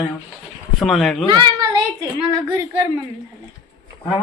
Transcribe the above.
समान लागलो. नाही, मला यायचंय, मला घरी कर म्हणून झालं.